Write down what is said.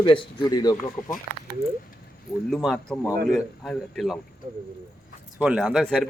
Best చూడు. ఈ లోపల ఒక ఒళ్ళు మాత్రం మామూలుగా పిల్లలకి. పోన్లే, అందరికి సరి.